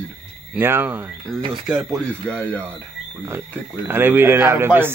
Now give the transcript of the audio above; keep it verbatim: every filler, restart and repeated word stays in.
Yeah, man. You know, scare police guy yard. Police take away. And the weed they have them.